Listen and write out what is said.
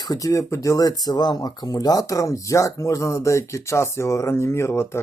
Хотів я поділитися вам акумулятором, як можна на деякий час його реанімірувати.